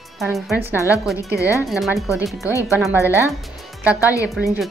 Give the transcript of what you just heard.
பாருங்கள் ஃப்ரெண்ட்ஸ், நல்லா கொதிக்குது. இந்த மாதிரி கொதிக்கட்டும். இப்போ நம்ம அதில் தக்காளியை புழிஞ்சு.